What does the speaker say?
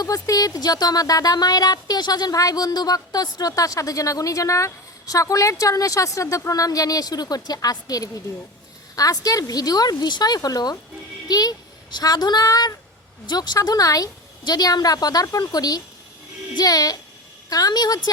উপস্থিত যত আমার দাদা মায়ের আত্মীয় স্বজন, ভাই বন্ধু, ভক্ত, শ্রোতা, সাধুজনা, গুণীজনা, সকলের চরণে সশ্রদ্ধ প্রণাম জানিয়ে শুরু করছি আজকের ভিডিও। আজকের ভিডিওর বিষয় হলো কি, সাধনার যোগ সাধনায় যদি আমরা পদার্পণ করি, যে কামই হচ্ছে।